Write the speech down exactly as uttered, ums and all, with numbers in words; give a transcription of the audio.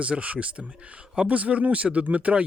З рашистами. Або звернувся до Дмитра.